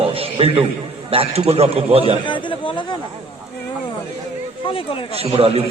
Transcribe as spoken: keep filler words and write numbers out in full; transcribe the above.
Biltu back to গোলরক্ষক ভজা। শিমুরালী।